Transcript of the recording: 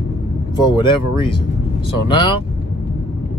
For whatever reason. So now,